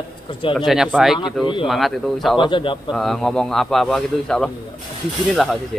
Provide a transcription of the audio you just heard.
Kerjanya baik gitu, semangat itu insya Allah. Aja dapat. Ngomong apa-apa gitu insya Allah diizinin lah Pak Sis ya.